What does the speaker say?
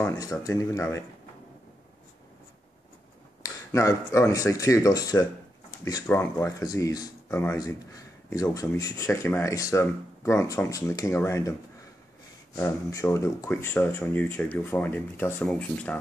Scientist, I didn't even know it. No, honestly, kudos to this Grant guy, because he's amazing. He's awesome. You should check him out. It's Grant Thompson, the King of Random. I'm sure a little quick search on YouTube, you'll find him. He does some awesome stuff.